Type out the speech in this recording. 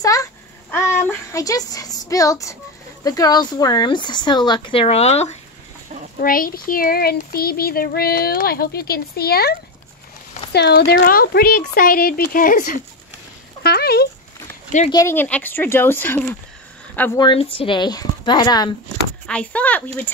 I just spilt the girls' worms. So look, they're all right here, and Phoebe the Roo. I hope you can see them. So they're all pretty excited because, hi, they're getting an extra dose of worms today. But I thought we would